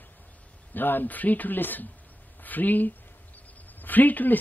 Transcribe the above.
Though I am free to listen, free to listen.